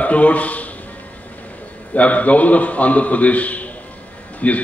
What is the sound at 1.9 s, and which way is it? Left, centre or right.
A man's voice, left.